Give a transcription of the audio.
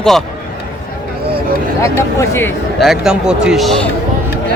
একদম 25। একদম 25।